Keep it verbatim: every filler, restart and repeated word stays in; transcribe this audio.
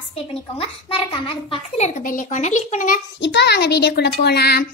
Subscribe பண்ணிக்கோங்க. மறக்காம அது பக்கத்தில் இருக்க பெல் ஐக்கானை கிளிக் பண்ணுங்க. இப்போ வாங்க வீடியோக்குள்ள போகலாம்.